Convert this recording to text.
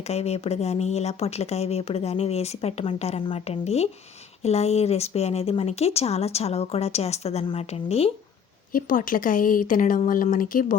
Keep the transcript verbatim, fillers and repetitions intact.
వేపుడు కానీ ఇలా పొట్లకాయ వేపుడు కానీ వేసి పెట్టమంటారనమాట అండి. ఇలా ఈ రెసిపీ అనేది మనకి చాలా చలవ కూడా చేస్తుంది అనమాట అండి. ఈ పొట్లకాయ తినడం వల్ల మనకి.